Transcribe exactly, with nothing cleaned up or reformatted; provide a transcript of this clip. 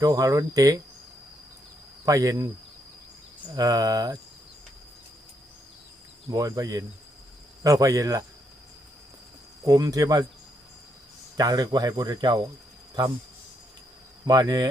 โตหารุนติ พระเย็น เอ่อ บนพระเย็น เออพระเย็นล่ะ กลุ่มที่มา จารึกไว้ให้พุทธเจ้าทำ บ้านนี้